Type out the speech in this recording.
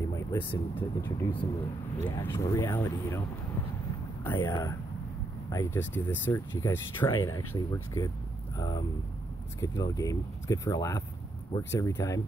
They might listen to introduce them to the actual reality, you know. I just do this search. You guys should try it. Actually, it works good. It's a good little game. It's good for a laugh. Works every time.